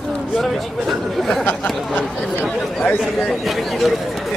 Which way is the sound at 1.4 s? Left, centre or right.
Left.